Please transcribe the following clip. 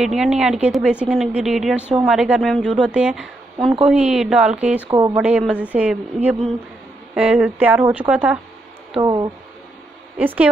Ingredient नहीं add किए थे, बेसिक इंग्रेडिएंट्स जो हमारे घर में मौजूद होते हैं उनको ही डाल के इसको बड़े मज़े से ये तैयार हो चुका था। तो इसके।